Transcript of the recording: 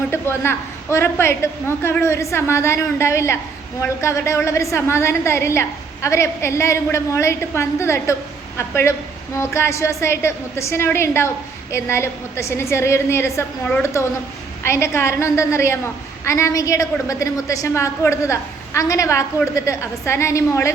അങ്ങോട്ട് പോന്നാൽ ഉറപ്പായിട്ടും മോൾക്ക് അവിടെ ഒരു സമാധാനം ഉണ്ടാവില്ല. മോൾക്ക് അവിടെ ഉള്ളവർ സമാധാനം തരില്ല. അവരെ എല്ലാവരും കൂടെ മോളെ ഇട്ട് പന്ത് തട്ടും. അപ്പോഴും മോൾക്ക് ആശ്വാസമായിട്ട് മുത്തശ്ശൻ അവിടെ ഉണ്ടാവും. എന്നാലും മുത്തശ്ശന് ചെറിയൊരു നീരസം മോളോട് തോന്നും. അതിന്റെ കാരണം എന്തെന്നറിയാമോ? അനാമികയുടെ കുടുംബത്തിന് മുത്തശ്ശൻ വാക്ക് കൊടുത്തതാ. അങ്ങനെ വാക്ക് കൊടുത്തിട്ട് അവസാനം അനി മോളെ.